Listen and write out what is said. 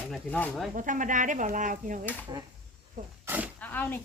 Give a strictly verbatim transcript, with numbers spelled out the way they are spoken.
เลยพี่น้องเอ้ย บ่ธรรมดาได้บ่ลาวพี่น้องเอ้ย เอาเอานี่